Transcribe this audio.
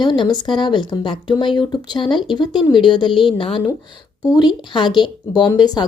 Hello, ನಮಸ್ಕಾರ, welcome back to my YouTube channel. ಇವತ್ತಿನ ವಿಡಿಯೋದಲ್ಲಿ ನಾನು ಪೂರಿ ಹಾಗೆ ಬಾಂಬೆ ಸಾಗು.